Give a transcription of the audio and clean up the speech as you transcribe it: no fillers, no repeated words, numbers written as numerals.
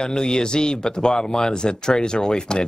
On New Year's Eve, but the bottom line is that traders are away from their